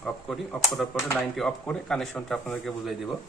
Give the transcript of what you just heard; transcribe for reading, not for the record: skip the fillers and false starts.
Of করি। Of করার পরে লাইনটি অফ করে কানেকশনটা আপনাদেরকে বুঝিয়ে দিব।